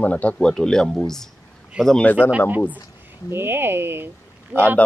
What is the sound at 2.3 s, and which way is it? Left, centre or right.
Speech, right.